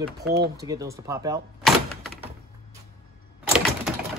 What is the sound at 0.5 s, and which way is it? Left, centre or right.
Speech, centre.